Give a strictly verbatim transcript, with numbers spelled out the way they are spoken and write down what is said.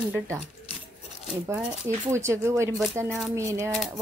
ഉണ്ട് കേട്ടോ. ഇപ്പം ഈ പൂച്ചക്ക് വരുമ്പോൾ തന്നെ ആ മീന്.